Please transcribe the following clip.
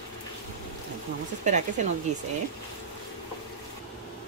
Vamos a esperar que se nos guise, ¿eh?